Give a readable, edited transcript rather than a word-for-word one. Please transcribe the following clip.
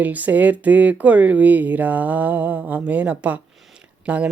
சேர்த்து கொள்வீரா. ஆமேன் அப்பா. நாங்கள்.